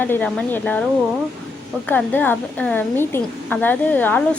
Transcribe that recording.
தெனாலிராமன் எல்லாரும் உட்காந்து மீட்டிங், அதாவது ஆலோசனை.